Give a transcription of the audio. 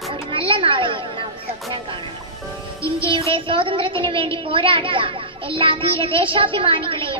ഒരു നല്ല നാളെ നാം സ്വപ്നം കാണണം. ഇന്ത്യയുടെ സ്വാതന്ത്ര്യത്തിനു വേണ്ടി പോരാടിയ എല്ലാ ധീരദേശാഭിമാനികളെയും.